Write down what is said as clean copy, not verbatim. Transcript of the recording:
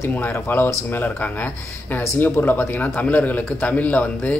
3,000 ஃபாலோவர்ஸுக்கு மேலே இருக்காங்க. சிங்கப்பூரில் பார்த்தீங்கன்னா தமிழர்களுக்கு தமிழில் வந்து.